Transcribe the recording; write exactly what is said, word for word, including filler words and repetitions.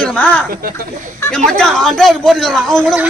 என் மச்சான் ஆண்ட்ராய்டு போட்டுக்கிறான், அவன் கூட.